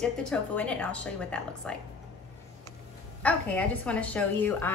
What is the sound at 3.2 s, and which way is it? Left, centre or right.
Speech, centre.